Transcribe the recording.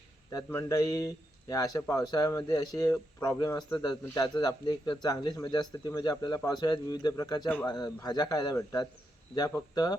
त्यात मंडळी, या अशा पावसाळ्यामध्ये असे प्रॉब्लेम असतातच, पण त्यातच आपली एक चांगलीच मजा असते, ती म्हणजे आपल्याला पावसाळ्यात विविध प्रकारच्या भाज्या खायला भेटतात, ज्या फक्त.